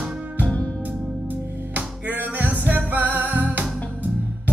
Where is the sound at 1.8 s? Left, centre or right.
Right.